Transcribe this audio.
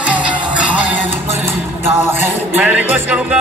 मैं रिक्वेस्ट करूंगा।